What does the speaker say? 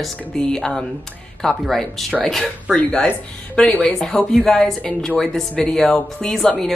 Risk the copyright strike for you guys. But anyways, I hope you guys enjoyed this video. Please let me know.